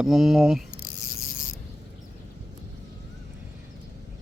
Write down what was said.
งงๆ